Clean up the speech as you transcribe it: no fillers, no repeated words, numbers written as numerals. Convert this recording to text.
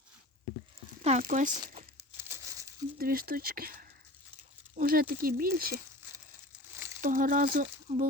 Так, ось дві штучки. Уже такі більші. Того разу був.